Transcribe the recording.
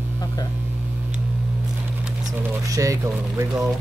Okay. So a little shake, a little wiggle.